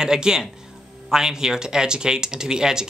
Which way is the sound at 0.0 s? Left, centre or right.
Centre.